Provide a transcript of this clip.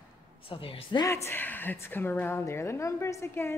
So there's that. Let's come around. There are the numbers again.